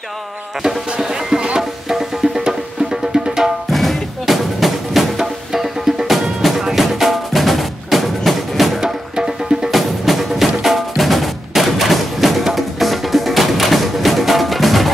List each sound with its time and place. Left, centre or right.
0.6 s music: centre
3.7 s music: centre